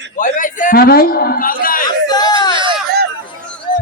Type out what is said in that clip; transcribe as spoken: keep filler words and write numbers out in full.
হ্যাঁ ভাই।